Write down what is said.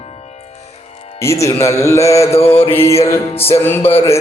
இது நல்லதோரியல் செம்பரு.